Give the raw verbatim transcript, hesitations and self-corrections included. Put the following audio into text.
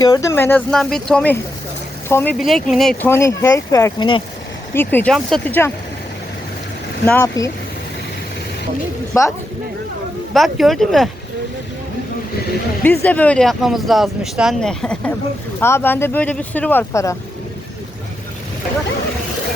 Gördün mü, en azından bir Tommy Tommy Black mi ne? Tommy Hilfiger mi ne? Yıkayacağım, satacağım. Ne yapayım? Bak. Bak, gördün mü? Biz de böyle yapmamız lazım işte anne. Aa, bende böyle bir sürü var para.